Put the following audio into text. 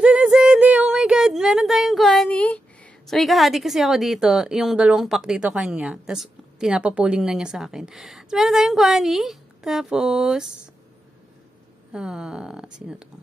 Ito na Zelly! Oh my God! Meron tayong Guani. So, may kahati kasi ako dito. Yung dalawang pack dito kanya. Tapos, pinapapuling na niya sa akin. So, meron tayong Guani. Tapos, sino to?